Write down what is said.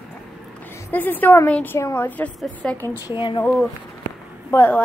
This is still our main channel. It's just the second channel, but